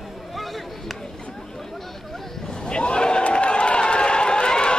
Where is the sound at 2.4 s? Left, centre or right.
Left.